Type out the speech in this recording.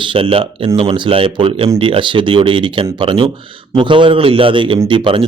അല്ല എന്ന് മനസ്സിലായപ്പോൾ MD അശ്രദ്ധയോടെ ഇരിക്കാൻ പറഞ്ഞു. മുഖവുരകളില്ലാതെ MD പറഞ്ഞു.